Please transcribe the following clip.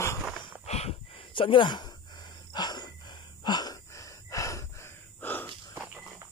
Saan ka na?